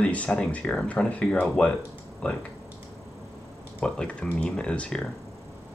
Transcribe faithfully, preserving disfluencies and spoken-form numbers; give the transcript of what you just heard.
These settings here. I'm trying to figure out what like what like the meme is here.